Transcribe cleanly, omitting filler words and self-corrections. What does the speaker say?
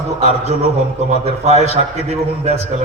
আরজুলুহুম, তোমাদের পায়ে সাক্ষী দিব হুন্ডা।